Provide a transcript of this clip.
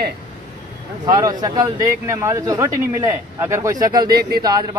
थारो शकल देखने मारे तो रोटी नी मिले, अगर कोई शकल देख दी तो आज।